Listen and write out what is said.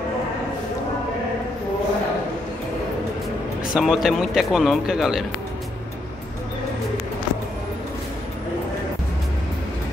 Essa moto é muito econômica, galera.